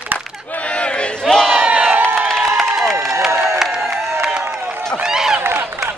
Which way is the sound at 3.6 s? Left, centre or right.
Centre.